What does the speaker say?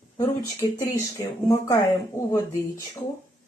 Ручки трішки вмокаємо у водичку.